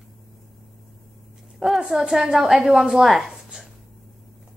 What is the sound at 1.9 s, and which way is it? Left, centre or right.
A woman's voice, centre.